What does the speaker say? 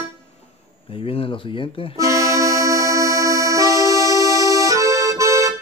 Ahí viene lo siguiente.